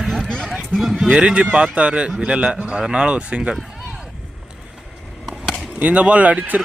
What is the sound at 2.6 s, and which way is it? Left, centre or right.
Speech, centre.